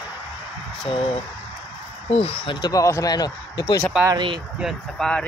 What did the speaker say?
So, andito po ako sa may ano, yun po yung Safari, yun, Safari.